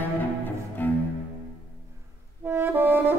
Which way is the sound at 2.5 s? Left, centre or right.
Right.